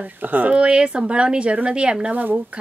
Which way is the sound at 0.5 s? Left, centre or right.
Right.